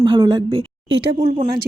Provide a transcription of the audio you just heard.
ভালো লাগবে। এটা বলবো না যে।